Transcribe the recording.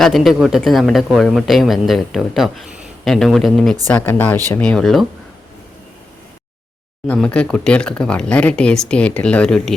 അതിന്റെ കൂട്ടത്തിൽ നമ്മുടെ കോഴിമുട്ടയും വെന്ത് കിട്ടും കേട്ടോ. രണ്ടും കൂടി ഒന്ന് മിക്സ് ആക്കേണ്ട ആവശ്യമേ ഉള്ളൂ. നമുക്ക് കുട്ടികൾക്കൊക്കെ വളരെ ടേസ്റ്റി ആയിട്ടുള്ള ഒരു